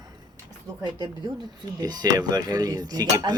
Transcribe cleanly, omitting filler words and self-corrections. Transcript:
Слухайте, блюдо сюди. Якщо я взагалі тільки. А.